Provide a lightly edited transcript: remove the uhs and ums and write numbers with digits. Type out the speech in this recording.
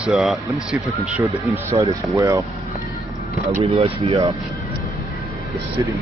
Let me see if I can show the inside as well. I really like the sitting.